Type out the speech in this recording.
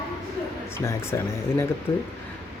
സ്നാക്സാണ്. ഇതിനകത്ത്.